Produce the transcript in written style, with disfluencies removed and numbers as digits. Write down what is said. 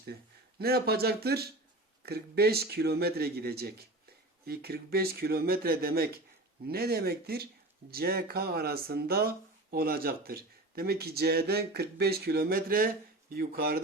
Ne yapacaktır? 45 kilometre gidecek. 45 kilometre demek ne demektir? CK arasında olacaktır. Demek ki C'den 45 kilometre yukarıda.